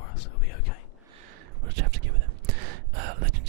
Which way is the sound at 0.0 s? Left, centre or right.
Left.